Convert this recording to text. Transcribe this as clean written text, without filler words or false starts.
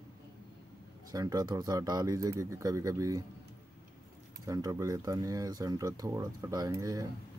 Centre थोड़ा सा हटा लीजिए क्योंकि कभी कभी सेंटर पर लेता नहीं है। सेंटर थोड़ा सा हटाएंगे।